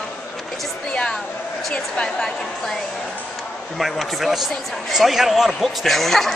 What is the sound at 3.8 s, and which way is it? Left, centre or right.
Speech, centre.